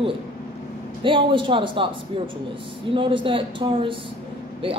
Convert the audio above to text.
It. They always try to stop spiritualists. You notice that, Taurus? They